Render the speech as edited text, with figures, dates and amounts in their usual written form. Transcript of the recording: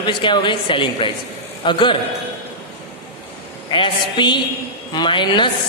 Rupees क्या हो गई? Selling price. अगर SP minus.